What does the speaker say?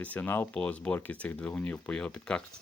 Професіонал по зборці цих двигунів, по його.